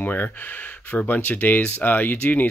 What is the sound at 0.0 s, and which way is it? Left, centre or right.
Speech, left.